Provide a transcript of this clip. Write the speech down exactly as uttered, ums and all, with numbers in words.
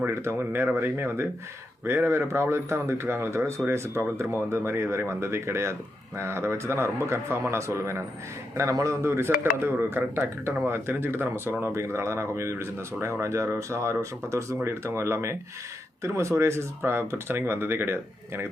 எடுத்தவங்க நேரம் வரையுமே வந்து வேறு வேறு ப்ராப்ளத்துக்கு தான் வந்துட்டு இருக்காங்களே தவிர சோரியாசிஸ் ப்ராப்ளம் திரும்ப வந்த மாதிரி இது வரையும் வந்ததே கிடையாது. நான் அதை வச்சு தான் நான் ரொம்ப கன்ஃபார்மாக நான் சொல்லுவேன் நான். ஏன்னா நம்மளும் வந்து ஒரு ரிசல்ட்டை வந்து ஒரு கரெக்டாக அக்யூரேட்டாக நம்ம தெரிஞ்சுக்கிட்டு தான் நம்ம சொல்லணும் அப்படிங்கிறதுனால தான் நான் ஹோமியோபதி மெடிசன் தான் சொல்கிறேன். ஒரு அஞ்சாறு வருஷம், ஆறு வருஷம், பத்து வருஷத்துக்கு முன்னாடி எடுத்தவங்க எல்லாமே திரும்ப சோரியாசிஸ் பிரச்சனைக்கு வந்ததே கிடையாது எனக்கு.